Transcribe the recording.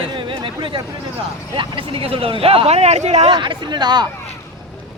அடிச்சு நிக்க சொல்றாங்க. அடிச்சு இல்லடா.